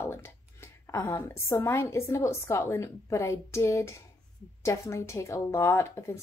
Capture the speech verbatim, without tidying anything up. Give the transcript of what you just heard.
Um, so mine isn't about Scotland, but I did definitely take a lot of